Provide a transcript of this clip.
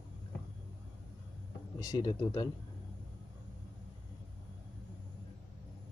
You see the total.